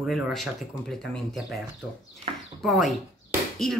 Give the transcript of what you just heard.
Lo lasciate completamente aperto. Poi il